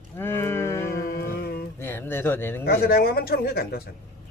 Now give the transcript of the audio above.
เนี่ยมันได้โทษนี่นึง ก็แสดงว่ามันชนคือกันตัวสั่น